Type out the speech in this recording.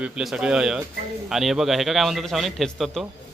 बिपले सगळे आहेत. आणि हे बघा, हे का काय म्हणतात श्रावणी, ठेचतात तो.